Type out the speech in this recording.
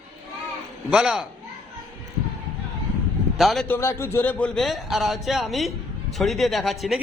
বলো। তাহলে তোমরা একটু জোরে বলবে, আর হচ্ছে আমি ছড়ি দিয়ে দেখাচ্ছি নাকি।